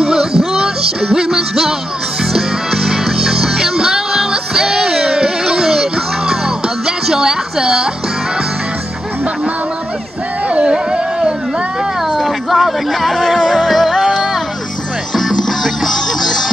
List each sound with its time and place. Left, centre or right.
0.0 s music: right
4.3 s music: right
5.6 s music: centre
10.5 s a sound: right
12.1 s a sound: centre
13.5 s music: centre
15.1 s music: centre